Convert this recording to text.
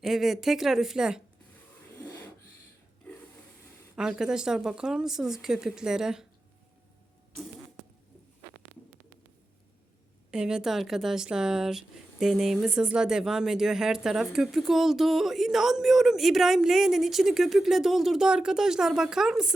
Evet, tekrar üfle. Arkadaşlar bakar mısınız köpüklere? Evet arkadaşlar, deneyimiz hızla devam ediyor. Her taraf köpük oldu. İnanmıyorum. İbrahim leğenin içini köpükle doldurdu arkadaşlar. Bakar mısınız?